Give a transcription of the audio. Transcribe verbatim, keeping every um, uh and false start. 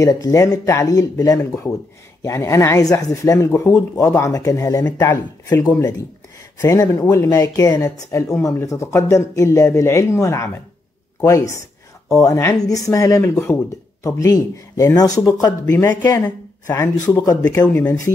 لام التعليل بلام الجحود، يعني أنا عايز أحذف لام الجحود وأضع مكانها لام التعليل في الجملة دي. فهنا بنقول ما كانت الأمم لتتقدم إلا بالعلم والعمل. كويس. آه أنا عندي دي اسمها لام الجحود. طب ليه؟ لأنها سبقت بما كان، فعندي سبقت بكون منفي.